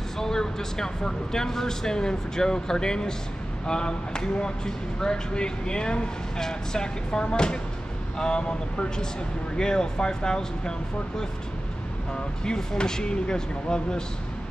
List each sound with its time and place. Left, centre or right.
0.2 s speech: centre
12.4 s speech: centre